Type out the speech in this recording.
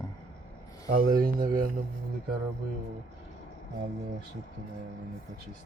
Але він, мабуть, вулика робив, але ошибки, мабуть, не почистив.